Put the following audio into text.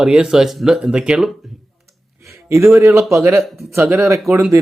അറിയാൻ സാധിച്ചിട്ടുണ്ട്. എന്തൊക്കെയാണ് ഇതുവരെയുള്ള സകല റെക്കോർഡും.